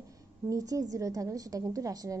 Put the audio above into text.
নিচে জিরো থাকলে সেটা কিন্তু র্যাশনাল।